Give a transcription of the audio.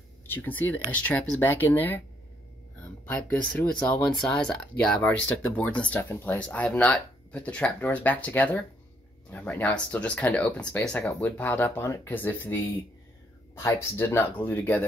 But you can see the S-trap is back in there. Pipe goes through. It's all one size. Yeah, I've already stuck the boards and stuff in place. I have not put the trapdoors back together. Right now it's still just kind of open space. I got wood piled up on it because if the pipes did not glue together,